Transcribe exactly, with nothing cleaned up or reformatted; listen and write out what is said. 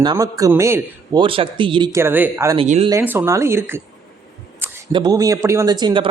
நமக்கு மேல் ஓர் சக்தி இருக்கிறது. அதனை இல்லைன்னு சொன்னாலும் இருக்கு. இந்த பூமி எப்படி வந்துச்சு, இந்த